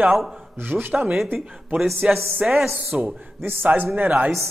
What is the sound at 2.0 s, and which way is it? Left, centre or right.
Speech, right.